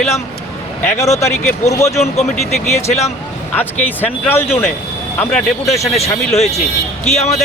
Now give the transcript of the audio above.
11 তারিখে পূর্ব জোন কমিটিতে গিয়েছিলাম, আজকে এই সেন্ট্রাল জোনে আমরা ডেপুটেশনে সামিল হয়েছি। কি আমাদের